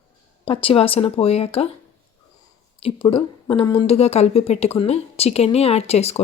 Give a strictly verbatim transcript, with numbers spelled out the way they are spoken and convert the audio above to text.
పచ్చివాసన పోయాక ఇప్పుడు మనం ముందుగా కలిపి పెట్టుకున్న చికెన్ని యాడ్ చేసుకో.